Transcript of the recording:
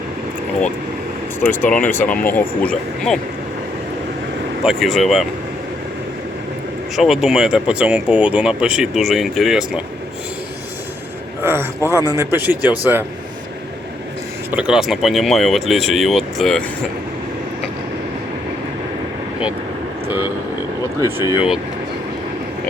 От. З тої сторони все намного хуже. Ну, так і живемо. Що ви думаєте по цьому поводу? Напишіть, дуже интересно. Ех, погано не пишіть, я все прекрасно понимаю, в отличие от.